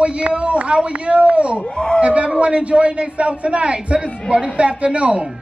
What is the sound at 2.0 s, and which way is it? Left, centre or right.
A man's voice, right.